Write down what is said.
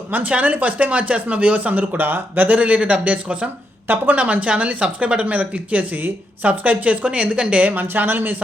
మన ఛానల్ని first time watch చేస్తున్న వ్యూవర్స్ అందరూ కూడా weather related updates కోసం తప్పకుండా మన ఛానల్ని సబ్స్క్రైబ్ బటన్ మీద క్లిక్ చేసి సబ్స్క్రైబ్ చేసుకొని, ఎందుకంటే మన ఛానల్ మీరు